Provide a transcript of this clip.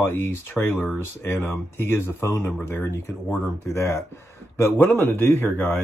Ease Trailers, and he gives the phone number there, and you can order them through that. But what I'm going to do here, guys,